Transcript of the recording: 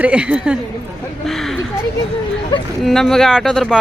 ನಮಗೆ ಆಟೋದ್ರ ಭಾಳ.